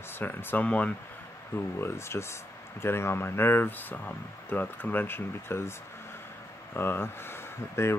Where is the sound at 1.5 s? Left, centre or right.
Left.